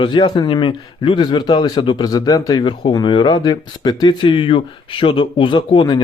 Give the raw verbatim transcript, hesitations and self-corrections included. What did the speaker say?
Роз'ясненнями люди зверталися до президента і Верховної Ради з петицією щодо узаконення.